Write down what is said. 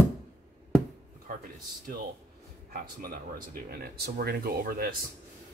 The carpet is still has some of that residue in it. So we're gonna go over this.